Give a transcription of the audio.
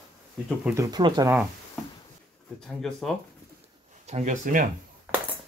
이쪽 볼트를 풀었잖아. 잠겼어. 잠겼으면.